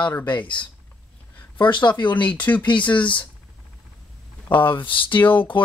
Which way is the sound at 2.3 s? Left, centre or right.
Centre.